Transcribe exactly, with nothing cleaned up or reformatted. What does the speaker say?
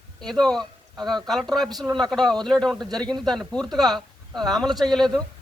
ఏదో ఆ, కలెక్టర్ ఆఫీసులో అక్కడ వదిలేయడం జరిగింది. దాన్ని పూర్తిగా ఆ, అమలు చేయలేదు.